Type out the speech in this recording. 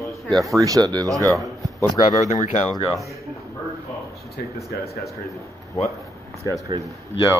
Yeah, free shit, dude. Let's go. Let's grab everything we can. Let's go. You should take this guy. This guy's crazy. What? This guy's crazy. Yo.